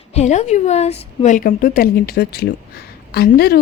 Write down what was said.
Hello viewers, welcome to తెలుగింటి రుచులు. అందరూ